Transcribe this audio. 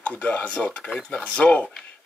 הנקודה הזאת. כעת נחזור.